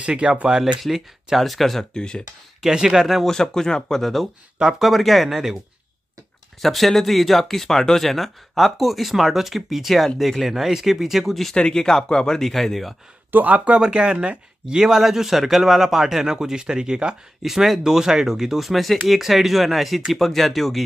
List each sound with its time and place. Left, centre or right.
0.0 s speech: right
0.8 s speech: centre
2.0 s speech: centre
2.6 s a man's voice: centre
3.3 s speech: centre
6.6 s speech: centre
11.5 s speech: centre
13.3 s speech: right
13.7 s a man's voice: centre